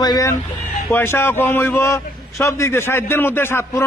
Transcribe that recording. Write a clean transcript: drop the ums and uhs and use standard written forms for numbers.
পাইবেন, পয়সাও কম হইব, সব দিক দিয়ে সাধ্যের মধ্যে সাত পূরণ।